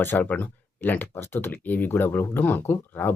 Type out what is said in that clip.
వర్షాలు పడడం ఇలాంటి పరిస్థితులు ఏవి కూడా మనకు.